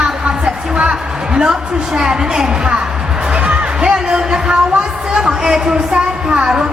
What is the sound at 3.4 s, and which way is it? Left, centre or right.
Music, right.